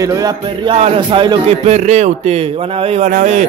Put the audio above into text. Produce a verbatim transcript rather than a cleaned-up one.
Lo voy a perrear, van a saber lo que es perreo ustedes. Van a ver, van a ver.